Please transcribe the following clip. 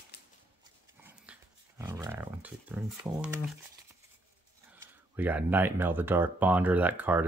All right, 1, 2, 3, 4. We got Nightmare the Dark Bonder. That card